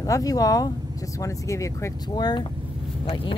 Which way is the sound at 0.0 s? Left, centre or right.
Centre.